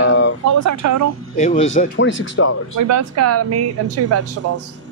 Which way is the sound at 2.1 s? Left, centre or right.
Left.